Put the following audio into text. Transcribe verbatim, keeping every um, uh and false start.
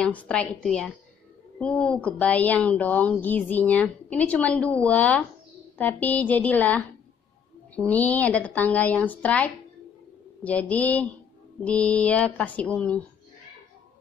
Yang strike itu ya. Uh, kebayang dong gizinya. Ini cuma dua, tapi jadilah. Ini ada tetangga yang strike, jadi dia kasih Umi.